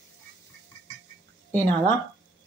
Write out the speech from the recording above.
Y nada.